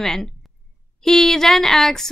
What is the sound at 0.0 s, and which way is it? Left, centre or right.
A woman's voice, centre.